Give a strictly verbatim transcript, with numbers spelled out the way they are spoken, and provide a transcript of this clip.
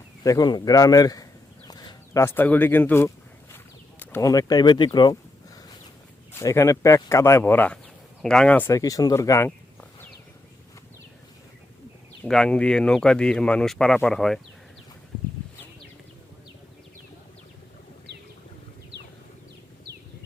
দেখুন, গ্রামের রাস্তাগুলি কিন্তু অনেকটাই ব্যতিক্রম। এখানে প্যাক কাদায় ভরা গাং আছে, কি সুন্দর গাং। গাং দিয়ে নৌকা দিয়ে মানুষ পারাপার হয়।